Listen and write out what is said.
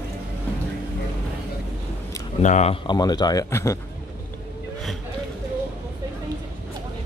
Nah, I'm on a diet.